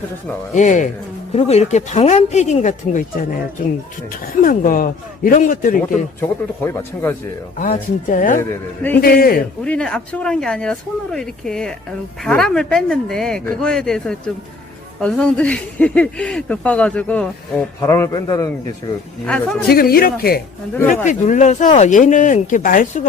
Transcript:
펴져서 나와요. 예. 네. 그리고 이렇게 방한 패딩 같은 거 있잖아요. 좀 두툼한 거. 이런 것들을 이렇게. 저것들도 거의 마찬가지예요. 아, 네. 진짜요? 네네네. 근데 이게 우리는 압축을 한 게 아니라 손으로 이렇게 바람을 뺐는데 그거에 대해서 좀 언성들이 높아가지고. 바람을 뺀다는 게 제가 이해가 좀. 지금 이렇게 눌러가지고. 눌러서 얘는 이렇게 말 수가.